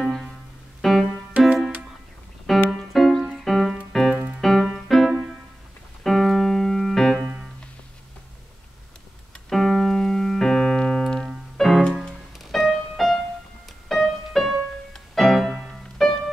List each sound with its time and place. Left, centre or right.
0.0 s music: centre
1.3 s music: centre
2.5 s keyboard: centre
2.9 s music: centre
6.0 s keyboard: centre
9.5 s keyboard: centre
11.5 s music: centre